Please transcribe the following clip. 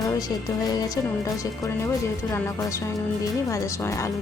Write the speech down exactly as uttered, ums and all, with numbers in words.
সেদ্ধ হয়ে গেছে, নুনটাও চেক করে নেব, যেহেতু রান্না করার সময় নুন দিইনি, ভাজার সময় আলু।